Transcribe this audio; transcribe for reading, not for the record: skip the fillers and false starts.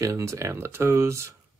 Shins and the toes.